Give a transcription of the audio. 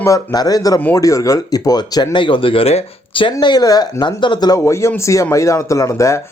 பிரதமர் நரேந்திர மோடி அவர்கள் இப்போ சென்னைக்கு வந்திருக்காரு. சென்னையில் நந்தனத்தில் YMCA மைதானத்தில் நடந்த